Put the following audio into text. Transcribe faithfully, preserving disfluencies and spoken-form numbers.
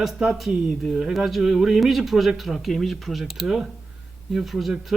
Started 해가지고 우리 이미지 프로젝트로 할게요. 이미지 프로젝트, new project.